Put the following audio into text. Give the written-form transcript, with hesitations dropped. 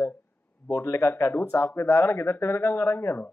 Bottle එකක් කැඩුවොත් සාක්කුවේ දාගෙන ගෙදරට වෙනකන් අරන් යනවා.